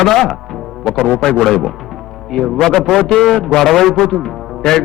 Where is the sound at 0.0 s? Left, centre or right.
Centre.